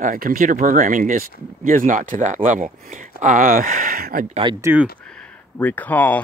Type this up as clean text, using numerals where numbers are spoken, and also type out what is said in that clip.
Computer programming is not to that level. I do recall.